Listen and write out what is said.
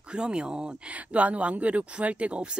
그러면 또한 왕괴를 구할 데가 없을.